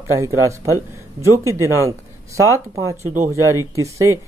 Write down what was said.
साप्ताहिक राशिफल जो कि दिनांक 7/5/2021 से